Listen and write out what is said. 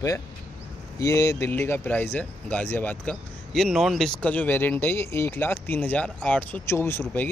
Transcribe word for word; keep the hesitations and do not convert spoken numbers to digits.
ये दिल्ली का प्राइस है, गाज़ियाबाद का। ये नॉन डिस्क का जो वेरिएंट है ये एक लाख तीन हज़ार आठ सौ चौबीस रुपये की।